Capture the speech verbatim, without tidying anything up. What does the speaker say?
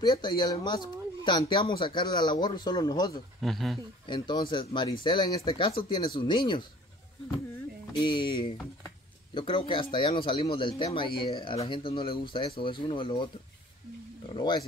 Prieta y además tanteamos sacar la labor solo nosotros. Uh-huh. Entonces Marisela en este caso tiene sus niños. Uh-huh. Y yo creo que hasta ya nos salimos del tema y a la gente no le gusta eso, es uno o lo otro. Pero lo voy a decir.